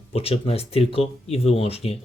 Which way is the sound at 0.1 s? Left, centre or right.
Left.